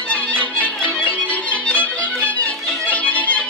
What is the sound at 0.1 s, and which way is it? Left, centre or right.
Music, left.